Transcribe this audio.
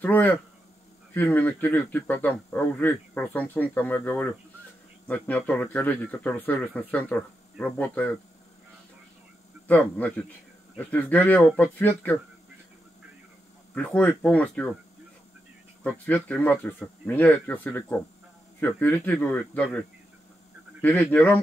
Строя фирменных телевизоров, типа там LG, про Samsung, там я говорю, значит, у меня тоже коллеги, которые в сервисных центрах работают. Там, значит, если сгорела подсветка, приходит полностью с подсветкой матрица, меняет ее целиком. Все, перекидывает даже переднюю рамку.